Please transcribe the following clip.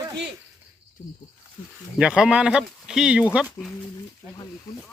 อย่าเข้ามานะครับ ขี้อยู่ครับ